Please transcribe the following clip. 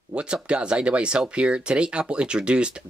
What's up guys, iDevice Help here. Today Apple introduced